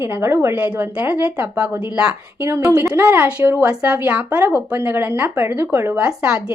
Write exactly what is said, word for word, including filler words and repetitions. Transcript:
ದಿನಗಳು ಒಳ್ಳೆಯದು ಅಂತ ಹೇಳಿದ್ರೆ ತಪ್ಪಾಗೋದಿಲ್ಲ. ಇನ್ನು ಮಿಥುನ ರಾಶಿಯವರು ಹೊಸ ವ್ಯಾಪಾರ ಒಪ್ಪಂದಗಳನ್ನು ಪಡೆದುಕೊಳ್ಳುವ ಸಾಧ್ಯತೆ.